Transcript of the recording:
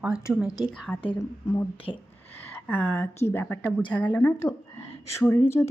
Automatic হাতের মধ্যে। কি ব্যাপারটা বোঝা গেল না তো? শরীর যদি